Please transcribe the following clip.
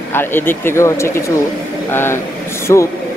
আর এদিক থেকে হচ্ছে কিছু স্যুপ।